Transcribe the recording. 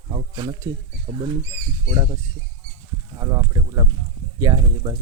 આવતો નથી, ખબર નહીં, થોડાક જ છે. હાલો, આપણે ઓલા ગયા છે એ બાજુ.